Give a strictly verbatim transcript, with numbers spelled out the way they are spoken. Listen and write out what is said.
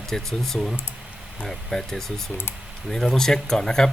เจ็ดศูนย์ศูนย์นะครับแปดเจ็ดศูนย์ศูนย์อันนี้เราต้องเช็คก่อนนะครับ